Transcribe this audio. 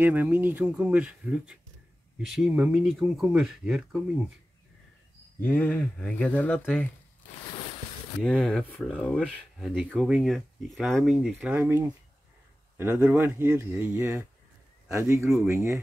Yeah, my mini cucumber, look. You see my mini cucumber, they are coming. Yeah, I got a lot, eh. Yeah, a flower, and they going, they climbing, they climbing. Another one here, yeah, yeah. And they growing, eh.